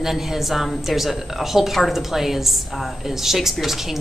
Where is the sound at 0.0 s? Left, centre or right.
Centre.